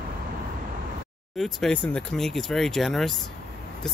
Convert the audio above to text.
Boot space in the Kamiq is very generous. This